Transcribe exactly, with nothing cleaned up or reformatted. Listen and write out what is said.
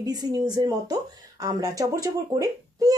BBC নিউজের মতো আমরা চপর চপর করে।